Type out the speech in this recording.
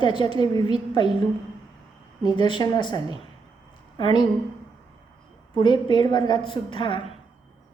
त्याच्यातले विविध पैलू निदर्शनास आले आणि पुढे पेड वर्गातसुद्धा.